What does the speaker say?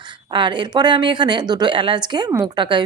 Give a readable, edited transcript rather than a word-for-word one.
আর এরপরে আমি এখানে দুটো এলাচকে মুখটাকে।